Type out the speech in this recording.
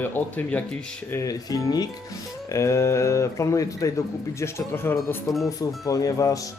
O tym jakiś filmik. Planuję tutaj dokupić jeszcze trochę rodostomusów, ponieważ